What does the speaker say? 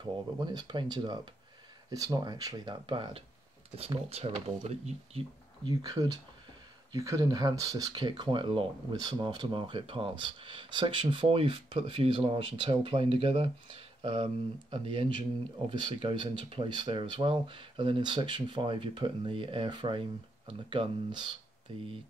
poor, but when it's painted up, it's not actually that bad. It's not terrible, but you could enhance this kit quite a lot with some aftermarket parts. Section 4, you've put the fuselage and tailplane together, and the engine obviously goes into place there as well. And then in section 5, you're putting the airframe and the guns, the